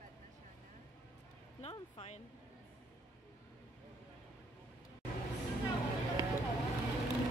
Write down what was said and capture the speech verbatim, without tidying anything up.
No, I'm fine.